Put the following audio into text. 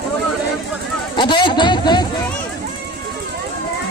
Adek.